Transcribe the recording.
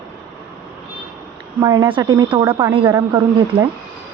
मळण्यासाठी मी थोडं पाणी गरम करून घेतलं आहे.